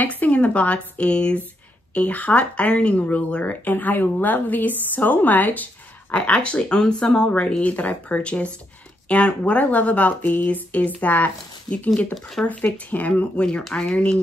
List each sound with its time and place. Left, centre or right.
0.0 s speech: left
12.4 s speech: centre
12.9 s speech: left